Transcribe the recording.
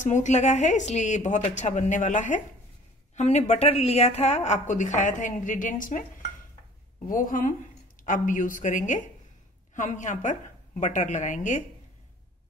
Smooth लगा है, इसलिए ये बहुत अच्छा बनने वाला है। हमने बटर लिया था, आपको दिखाया था इंग्रेडिएंट्स में, वो हम अब यूज़ करेंगे। हम यहाँ पर बटर लगाएंगे।